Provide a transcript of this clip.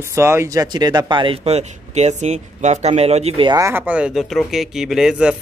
Só e já tirei da parede, porque assim vai ficar melhor de ver. Ah, rapaziada, eu troquei aqui, beleza?